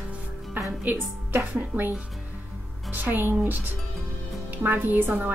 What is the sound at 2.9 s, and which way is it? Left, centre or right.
Speech, right.